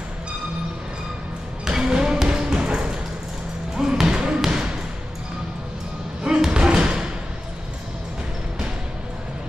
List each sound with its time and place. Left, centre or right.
1.6 s music: centre
3.7 s basketball bounce: centre
6.2 s thump: right